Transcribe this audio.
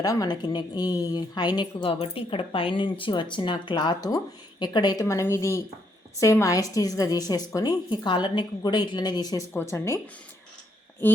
మనకి నెక్ ఈ high neck కాబట్టి ఇక్కడ పైనుంచి వచ్చిన క్లాత్ ఎక్కడైతే మనం ఇది సేమ్ యాస్టీస్గా తీసేసుకొని ఈ కాలర్ నెక్ కూడా ఇట్లనే తీసేసుకోవచ్చండి. ఈ